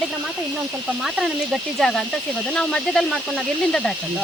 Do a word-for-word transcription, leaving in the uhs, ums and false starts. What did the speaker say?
ಮಾತ್ರ ಇನ್ನೊಂದು ಸ್ವಲ್ಪ ಮಾತ್ರ ನಮಗೆ ಗಟ್ಟಿ ಜಾಗ ಅಂತ ಸಿಗೋದು. ನಾವು ಮಧ್ಯದಲ್ಲಿ ಮಾಡ್ಕೊಂಡು ನಾವು ಎಲ್ಲಿಂದ ದಾಟೋದು?